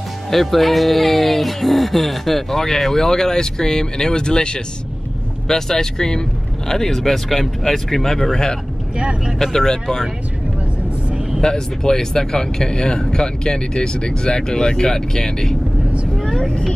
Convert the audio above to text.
Airplane. Okay, we all got ice cream and it was delicious. Best ice cream, I think it's the best ice cream I've ever had. Yeah. At the Red Barn. Ice cream was insane. That is the place. That cotton candy, yeah, cotton candy tasted exactly like cotton candy.